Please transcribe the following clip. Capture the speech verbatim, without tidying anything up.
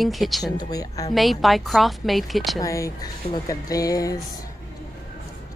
Kitchen. The way I Made by Craft Made Kitchen. Like, look at this.